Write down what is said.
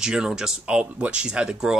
General, just all what she's had to grow